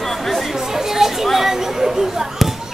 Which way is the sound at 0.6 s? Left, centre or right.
Centre.